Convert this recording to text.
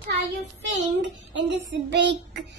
Entire thing in this big.